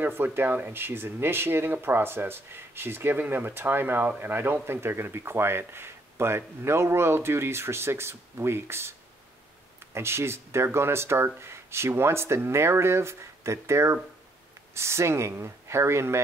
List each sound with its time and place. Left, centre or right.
0.0 s speech: right
9.9 s speech: right